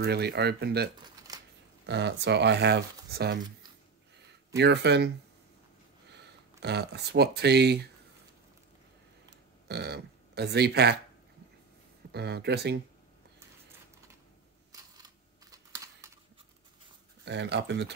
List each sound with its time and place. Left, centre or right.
0.0 s speech: right
0.9 s shuffling cards: centre
1.9 s speech: right
4.6 s speech: right
9.7 s speech: right
12.1 s speech: right
15.5 s computer keyboard: centre
17.2 s speech: right